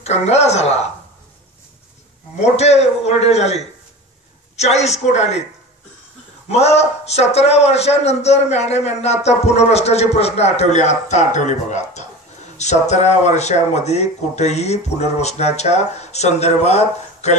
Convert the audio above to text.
कंगाळा झाला, मोठे ओरडे झाले, 40 कोट आले. मग 17 वर्षानंतर मॅडम यांना आता पुनर्वसनाचे प्रश्न आठवले, आत्ता आठवले बघा. आता 17 वर्षामध्ये कुठेही पुनर्वसनाच्या संदर्भात.